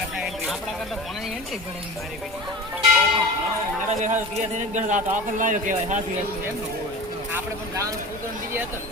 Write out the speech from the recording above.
આપણા કરતા ભણાની એન્ટ્રી પડે મારી બેટી. મારા બેઠા તૈયાર થઈને જ બેઠા, આ તો આપણને લાવ્યો કહેવાય, સાચી વાત. એમ આપણે પણ ગાવાનું પ્રોગ્રામ બીજે હતો.